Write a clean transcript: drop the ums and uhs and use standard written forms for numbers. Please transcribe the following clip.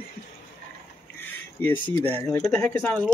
You see that? You're like, what the heck is on his